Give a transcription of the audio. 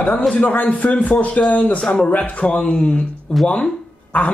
Dann muss ich noch einen Film vorstellen, das ist einmal Retcon 1.